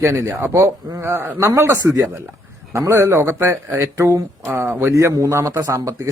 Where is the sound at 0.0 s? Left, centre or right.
Right.